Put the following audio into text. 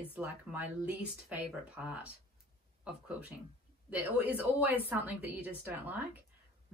Is like my least favorite part of quilting. There is always something that you just don't like.